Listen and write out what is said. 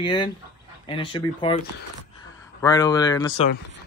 In, and it should be parked right over there in the sun.